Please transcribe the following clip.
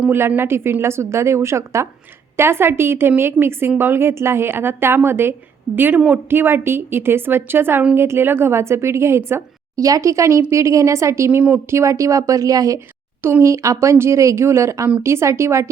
मुलांना टिफिनला सुद्धा देऊ शकता. त्यासाठी इथे मी एक मिक्सिंग बाउल घेतला आहे. आता त्यामध्ये 1.5 मोठी वाटी इथे स्वच्छ चाळून घेतलेलं गव्हाचं पीठ घ्यायचं. या ठिकाणी पीठ घेण्यासाठी मी मोठी वाटी वापरली आहे. तुम्ही आपण जी रेग्युलर आमटीसाठी वाटी